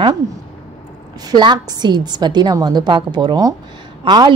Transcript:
Flax seeds பற்றி நம்ம வந்து பார்க்க போகிறோம்.